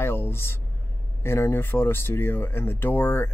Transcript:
Tiles in our new photo studio, and the door